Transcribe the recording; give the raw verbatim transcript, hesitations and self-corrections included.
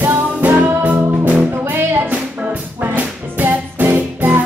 Don't know the way that you look when your steps make that.